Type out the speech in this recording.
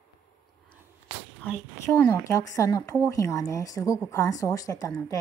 はい、今日のお客さんの頭皮がね、すごく乾燥してたので、